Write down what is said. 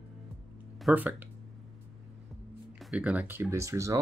Perfect. We're gonna keep this result.